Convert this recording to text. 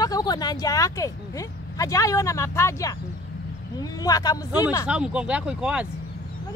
Huko na njaa yake. Eh? Hajaiona mapaja mwaka mzima. Umesahau mgongo yako iko wazi.